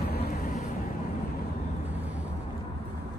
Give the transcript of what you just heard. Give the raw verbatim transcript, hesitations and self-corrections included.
(no speech)